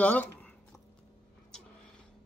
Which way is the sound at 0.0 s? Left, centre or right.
Left.